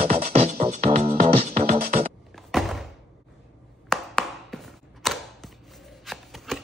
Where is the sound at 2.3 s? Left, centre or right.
Centre.